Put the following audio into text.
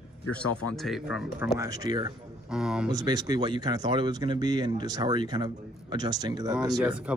Yourself on tape from last year? Was it basically what you kind of thought it was going to be, and just how are you kind of adjusting to that this year?